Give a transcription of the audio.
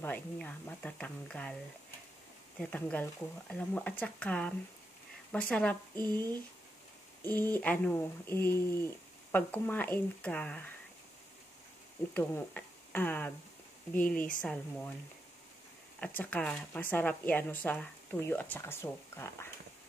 Niya matatanggal. Tatanggal ko. Alam mo, at saka masarap pag kumain ka itong belly salmon. At saka masarap i-ano sa tuyo at saka suka.